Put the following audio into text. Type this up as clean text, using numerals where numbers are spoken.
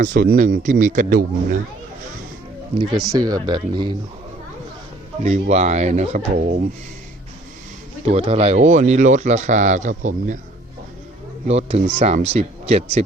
501ที่มีกระดุมนะ นี่ก็เสื้อแบบนี้เนาะ รีวายนะครับผม ตัวเท่าไหร่ โอ้อันนี้ลดราคาครับผมเนี่ย ลดถึง30 70